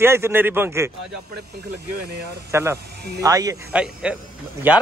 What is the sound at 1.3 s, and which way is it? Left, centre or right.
Speech, right.